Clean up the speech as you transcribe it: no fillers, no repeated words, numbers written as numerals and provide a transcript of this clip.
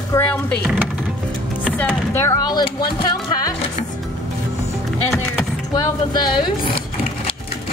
Ground beef. So they're all in 1 pound packs, and there's 12 of those.